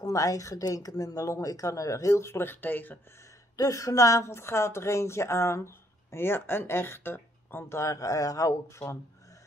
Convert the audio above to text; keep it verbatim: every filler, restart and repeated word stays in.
Om mijn eigen denken met mijn longen. Ik kan er heel slecht tegen. Dus vanavond gaat er eentje aan. Ja, een echte. Want daar uh, hou ik van.